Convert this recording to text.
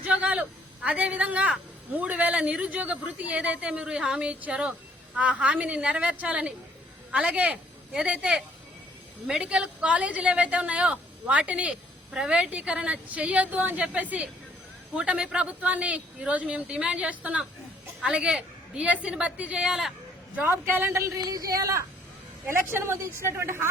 ఉద్యోగాలు, అదేవిధంగా 3000 నిరుద్యోగ భృతి ఏదైతే మీరు హామీ ఇచ్చారో ఆ హామీని నెరవేర్చాలని, అలాగే ఏదైతే మెడికల్ కాలేజీలు ఏవైతే ఉన్నాయో వాటిని ప్రైవేటీకరణ చెయ్యొద్దు అని చెప్పేసి కూటమి ప్రభుత్వాన్ని ఈరోజు మేము డిమాండ్ చేస్తున్నాం. అలాగే డిఎస్సిని భర్తీ చేయాలా, జాబ్ క్యాలెండర్లు రిలీజ్ చేయాలా, ఎలక్షన్ ముందు ఇచ్చినటువంటి.